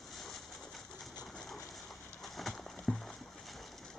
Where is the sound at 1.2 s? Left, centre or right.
Centre.